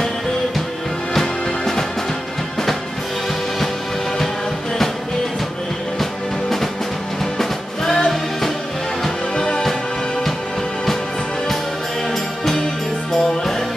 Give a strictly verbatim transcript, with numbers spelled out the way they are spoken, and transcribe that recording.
Nothing is real. Love you to your heart. So many be small.